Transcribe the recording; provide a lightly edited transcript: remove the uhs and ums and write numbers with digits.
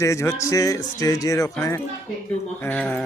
Stage হচ্ছে, স্টেজের ওখানে।